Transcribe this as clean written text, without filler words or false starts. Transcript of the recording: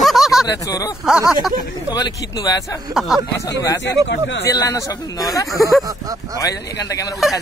Camera चोर हो। तपाईँले खिच्नु भएको छ, हँसाउनु भएको छ, जेल लान सक्नुहुन्न होला। भएन भने एक घन्टा क्यामेरा उठाएर।